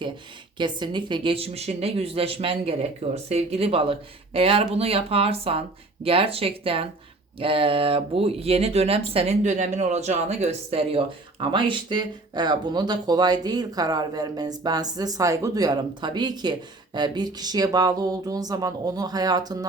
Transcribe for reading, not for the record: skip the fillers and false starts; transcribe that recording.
Kesinlikle geçmişinle yüzleşmen gerekiyor sevgili balık. Eğer bunu yaparsan gerçekten bu yeni dönem senin dönemin olacağını gösteriyor. Ama işte bunu da kolay değil karar vermeniz. Ben size saygı duyarım. Tabii ki bir kişiye bağlı olduğun zaman onu hayatından